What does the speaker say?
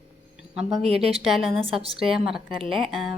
അപ്പം വീഡിയോ ഇഷ്ടമായാലും ഒന്ന് സബ്സ്ക്രൈബ് ചെയ്യാൻ മറക്കല്ലേ.